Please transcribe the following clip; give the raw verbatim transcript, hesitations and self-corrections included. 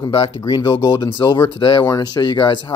Welcome back to Greenville Gold and Silver. Today I want to show you guys how